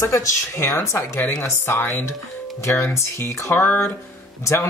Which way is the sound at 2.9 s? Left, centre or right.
Left.